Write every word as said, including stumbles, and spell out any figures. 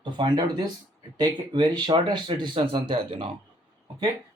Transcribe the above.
To find out this, take very shortest distance ಅಂತ ಹೇಳ್ತೀವಿ ನಾವು. ಓಕೆ.